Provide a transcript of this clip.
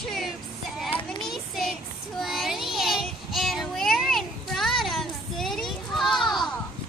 Troop 7628, and we're in front of City Hall.